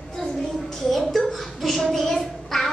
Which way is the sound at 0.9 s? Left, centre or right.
Centre.